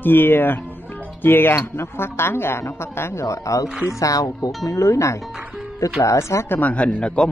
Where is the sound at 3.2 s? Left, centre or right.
Left.